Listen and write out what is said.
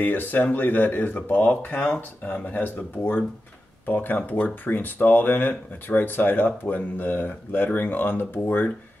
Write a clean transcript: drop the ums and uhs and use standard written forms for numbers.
The assembly that is the Ballcount, it has the Ballcount board pre-installed in it. It's right side up when the lettering on the board.